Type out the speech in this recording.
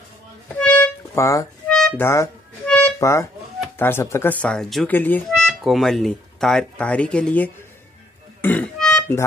पा धा पा तार सप्तक का सा। जू के लिए कोमल नी, तारी के लिए धा।